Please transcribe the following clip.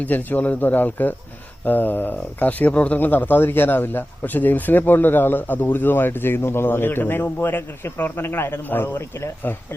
ജനിച്ചു വളരുന്ന ഒരാൾക്ക് കാർഷിക പ്രവർത്തനങ്ങൾ നടത്താതിരിക്കാനാവില്ല. പക്ഷേ ജെയിംസിനെ പോലുള്ള ഒരാൾ അത് ഊർജിതമായിട്ട് ചെയ്യുന്നു എന്നുള്ളതാണ് ഏറ്റവും കിട്ടുന്നതിന് മുമ്പ് വരെ കൃഷി പ്രവർത്തനങ്ങളായിരുന്നു, മുളക് പറിക്കൽ.